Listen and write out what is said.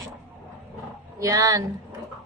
Yan.